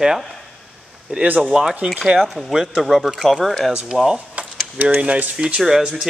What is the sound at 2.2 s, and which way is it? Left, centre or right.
Speech, centre.